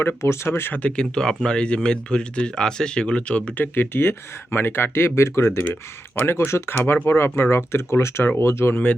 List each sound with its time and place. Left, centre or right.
0.4 s speech: left
0.7 s speech: left
0.9 s speech: centre
3.6 s speech: left
6.1 s speech: left